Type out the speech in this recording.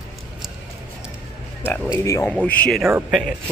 That lady almost shit her pants.